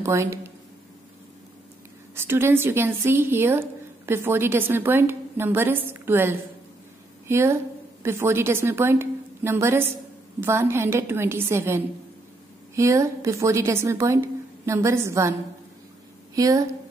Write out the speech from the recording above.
Point. Students, you can see here before the decimal point number is 12. Here before the decimal point number is 127. Here before the decimal point number is 1. Here